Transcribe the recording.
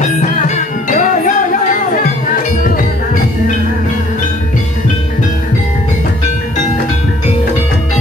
Yo yo yo yo.